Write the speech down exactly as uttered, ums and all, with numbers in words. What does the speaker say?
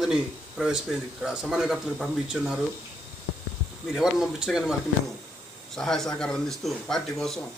ప్రవేశపెట్టి ఇక్కడ సమన్వయకర్తలకు పంపించున్నారు. మీరు ఎవరిని పంపించినా కానీ వాళ్ళకి మేము సహాయ సహకారాలు అందిస్తూ పార్టీ కోసం.